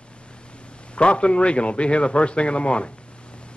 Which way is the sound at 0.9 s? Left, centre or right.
Left.